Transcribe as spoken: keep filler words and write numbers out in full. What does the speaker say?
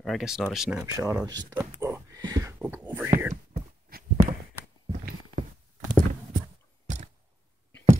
Or I guess not a snapshot, I'll just, uh, oh, we'll go over here.